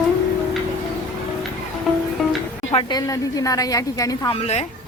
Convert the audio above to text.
Hotel नदी किनारा या ठिकाणी थांबलोय.